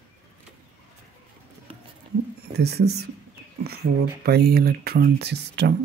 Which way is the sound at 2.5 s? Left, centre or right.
Right.